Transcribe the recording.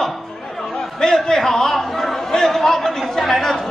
没有最好啊，没有的话我们留下来了。